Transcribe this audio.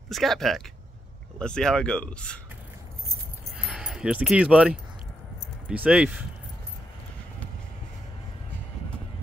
The Scat Pack. Let's see how it goes. Here's the keys, buddy. Be safe.